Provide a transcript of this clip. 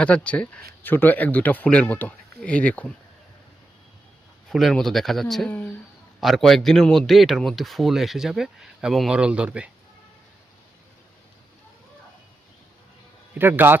যাচ্ছে ছোট এক দুটা ফুলের মতো, এই দেখুন ফুলের মতো দেখা যাচ্ছে। আর কয়েকদিনের মধ্যে এটার মধ্যে ফুল এসে যাবে এবং অরল ধরবে। এটার গাছ।